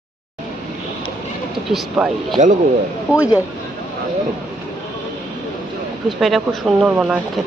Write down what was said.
Fish পাই গেল কোথায়? ওই যে ফিশ পাইটা খুব সুন্দর বানায় খেতে।